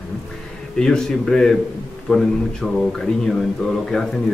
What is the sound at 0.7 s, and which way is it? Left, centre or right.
Speech, centre.